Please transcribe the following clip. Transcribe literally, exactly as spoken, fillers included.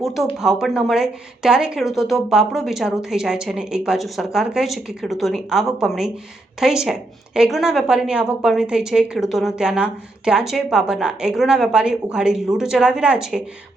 પૂરતો ભાવ પણ ન મળે ત્યારે ખેડૂતો તો બાપડો બિચારો થઈ જાય છે અને એક બાજુ સરકાર કહે છે કે ખેડૂતોની આવક બમણી થઈ છે, એગ્રોના વેપારીની આવક બમણી થઈ છે, ખેડૂતોનો ત્યાંના ત્યાં છે. બાબરના એગ્રોના વેપારી ઉઘાડી લૂંટ ચલાવી રહ્યા છે.